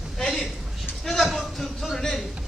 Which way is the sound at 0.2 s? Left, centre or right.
Centre.